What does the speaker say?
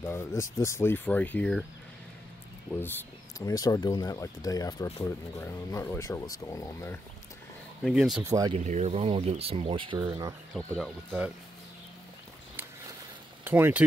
About it. This leaf right here was, I mean, I started doing that like the day after I put it in the ground. I'm not really sure what's going on there. And again, some flagging here, but I'm gonna give it some moisture and I'll help it out with that. 22